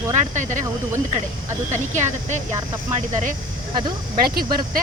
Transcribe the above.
ಹೋರಾಡ್ತಾ ಇದ್ದಾರೆ. ಹೌದು, ಒಂದು ಕಡೆ ಅದು ತನಿಖೆ ಆಗುತ್ತೆ, ಯಾರು ತಪ್ಪು ಮಾಡಿದ್ದಾರೆ ಅದು ಬೆಳಕಿಗೆ ಬರುತ್ತೆ.